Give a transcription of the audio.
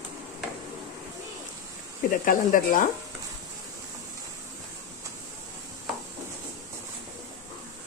இதை கலந்துடலாம்.